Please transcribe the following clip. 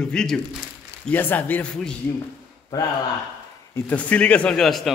No vídeo e as abelhas fugiu pra lá. Então se liga só onde elas estão.